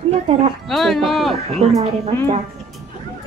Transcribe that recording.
ながら製作が行われました。